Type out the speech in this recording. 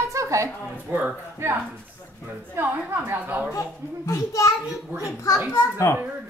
It's okay. It's work. Yeah. But it's No, it's not bad though. Tolerable. Hey, Daddy. Hey, Papa. Nights, is that what I heard?